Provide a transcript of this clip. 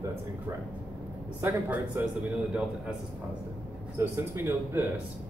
That's incorrect. The second part says that we know the delta S is positive. So since we know this,